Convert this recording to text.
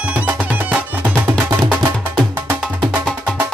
(no speech)